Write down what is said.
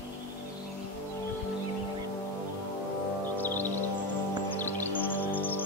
(no speech)